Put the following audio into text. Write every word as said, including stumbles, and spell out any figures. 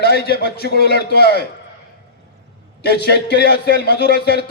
लढाई जे बच्चू कडू लढतोय, ते शेतकरी असेल, मजूर असेल.